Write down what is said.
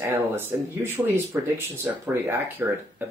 Analyst, and usually his predictions are pretty accurate.